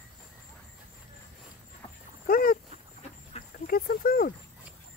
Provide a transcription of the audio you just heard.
Go ahead. Go get some food.